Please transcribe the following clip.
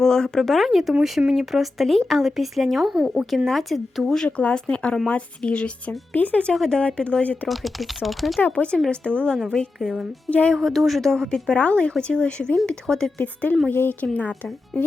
Вологе прибирання, тому що мені просто лінь, але після нього у кімнаті дуже класний аромат свіжості. Після цього дала підлозі трохи підсохнути, а потім розстелила новий килим. Я його дуже довго підбирала і хотіла, щоб він підходив під стиль моєї кімнати.